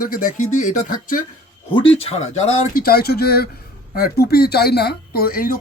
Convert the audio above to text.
দেখিয়ে দিই, এটা থাকছে হুডি ছাড়া। যারা আর কি চাইছো যে টুপি চাই না, তো এইরকম।